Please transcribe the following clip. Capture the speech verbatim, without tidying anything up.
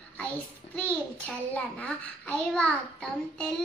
Ice cream చల్లన ఐవాతం.